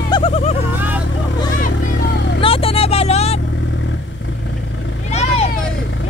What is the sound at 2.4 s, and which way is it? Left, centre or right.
Vehicle, left.